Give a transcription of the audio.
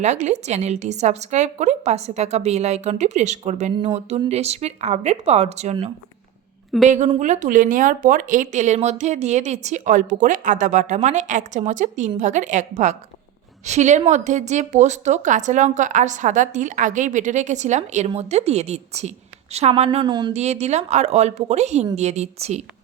লাগলে চ্যানেলটি সাবস্ক্রাইব করে পাশে থাকা বেল আইকনটি প্রেস করবেন নতুন রেসিপির আপডেট পাওয়ার জন্য। বেগুনগুলো তুলে নেওয়ার পর এই তেলের মধ্যে দিয়ে দিচ্ছি অল্প করে আদা বাটা, মানে এক চামচের 3 ভাগের 1 ভাগ। শিলের মধ্যে যে পোস্ত, কাঁচা লঙ্কা আর সাদা তিল আগেই বেটে রেখেছিলাম এর মধ্যে দিয়ে দিচ্ছি। সামান্য নুন দিয়ে দিলাম আর অল্প করে হিং দিয়ে দিচ্ছি।